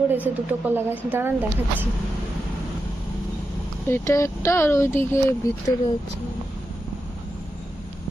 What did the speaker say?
পড়েছে দুটো কলা গাছ, দাঁড়ান দেখাচ্ছি। এটা একটা, আর ওইদিকে ভিতরে আছে।